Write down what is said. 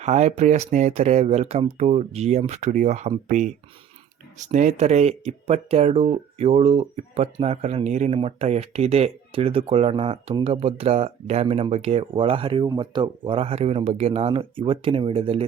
Hi ಪ್ರಿಯ ಸ್ನೇಹಿತರೆ, welcome to GM Studio Hampi. ಸ್ನೇಹಿತರೆ, 22/7/24ರ ನೀರಿನ ಮಟ್ಟ ಎಷ್ಟಿದೆ ತಿಳಿದುಕೊಳ್ಳೋಣ. ತುಂಗಭದ್ರಾ ಡ್ಯಾಮಿನ ಬಗ್ಗೆ, ಒಳಹರಿವು ಮತ್ತು ಹೊರಹರಿವಿನ ಬಗ್ಗೆ ನಾನು ಇವತ್ತಿನ ವಿಡಿಯೋದಲ್ಲಿ.